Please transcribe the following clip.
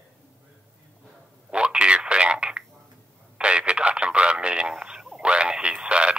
What do you think David Attenborough means when he said